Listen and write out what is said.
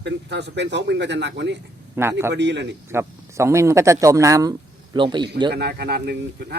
เป็นถ้าเป็น2 มิลก็จะหนักกว่านี้ หนักครับ อันนี้พอดีเลยนี่ ครับ2 มิลมันก็จะจมน้ำลงไปอีกเยอะ ขนาด1.5